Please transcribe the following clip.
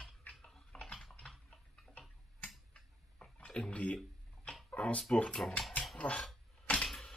In die Ausbuchtung.